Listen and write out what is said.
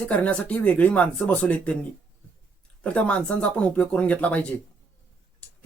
करण्यासाठी वेगळी माणसं बसवलेत त्यांनी, तर त्या माणसांचा आपण उपयोग करून घेतला पाहिजे.